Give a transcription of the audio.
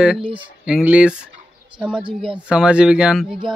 English, सामाजिक विज्ञान।